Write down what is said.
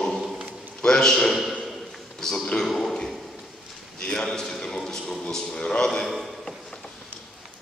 Вперше за 3 роки діяльності Тернопільської обласної ради.